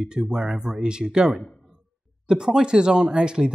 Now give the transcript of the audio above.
To wherever it is you're going. The prices aren't actually